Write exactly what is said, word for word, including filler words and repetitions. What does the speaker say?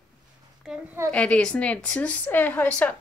Den her. Er det sådan en tidshorisont?